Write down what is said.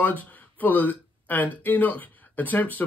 And Enoch attempts to